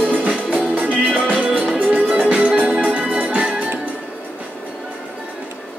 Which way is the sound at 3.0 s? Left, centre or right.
Right.